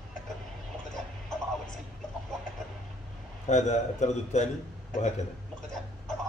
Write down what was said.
هذا التردد التالي وهكذا.